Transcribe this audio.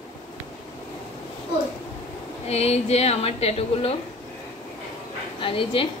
এই যে আমার ট্যাটুগুলো, আর এই যে।